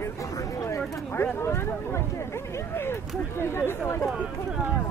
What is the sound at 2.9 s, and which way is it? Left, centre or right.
Speech, left.